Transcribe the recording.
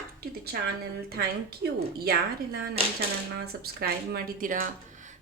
To the channel. Thank you. ಯಾರೆಲ್ಲ ನನ್ನ ಚಾನಲ್ನ ಸಬ್ಸ್ಕ್ರೈಬ್ ಮಾಡಿದ್ದೀರಾ.